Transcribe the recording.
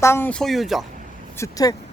땅 소유자, 주택.